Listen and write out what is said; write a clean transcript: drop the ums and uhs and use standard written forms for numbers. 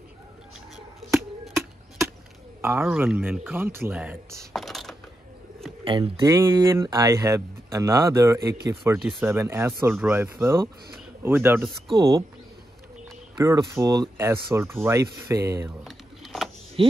Iron Man gauntlet. And then I have another AK-47 assault rifle without a scope. Beautiful assault rifle.